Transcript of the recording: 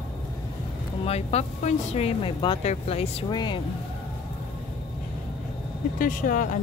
Kung may popcorn shrimp, may butterfly shrimp. Ito siya.